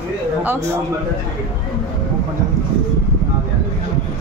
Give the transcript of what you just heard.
Oh.